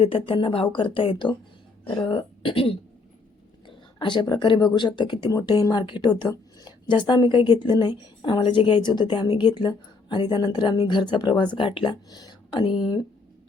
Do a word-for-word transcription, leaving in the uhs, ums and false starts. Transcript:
येतात त्यांना भाव करता येतो. तर अशा प्रकारे बघू शकता किती मोठं हे मार्केट होतं. जास्त आम्ही काही घेतलं नाही, आम्हाला जे घ्यायचं होतं ते आम्ही घेतलं आणि त्यानंतर आम्ही घरचा प्रवास गाठला आणि.